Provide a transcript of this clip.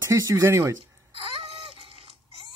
Tissues anyways.